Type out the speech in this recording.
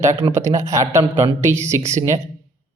டிராக்டர்னு பார்த்தீங்கன்னா ஆட்டம் 26ங்க.